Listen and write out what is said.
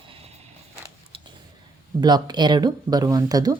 Block 2 ಬರುವಂಥದ್ದು.